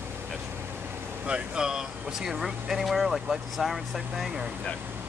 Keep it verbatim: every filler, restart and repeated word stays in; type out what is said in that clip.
No, sir. All right. Uh, Was he en route anywhere, like lights and sirens type thing, or? No.